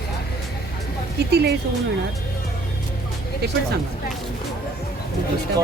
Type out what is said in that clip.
किती लेस होऊन येणार ते पण सांगा.